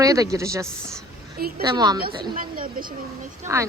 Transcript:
Buraya da gireceğiz. İlk beşe gidiyoruz, Devam edelim. Ben de beşe girmek istiyorum. Aynen.